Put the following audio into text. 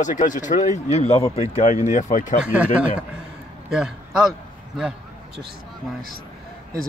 It goes to Trinity. You love a big game in the FA Cup, you didn't you? Yeah. Oh, yeah. Just nice. It was